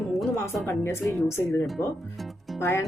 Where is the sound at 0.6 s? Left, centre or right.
Left.